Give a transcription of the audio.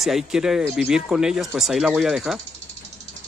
Si ahí quiere vivir con ellas, pues ahí la voy a dejar.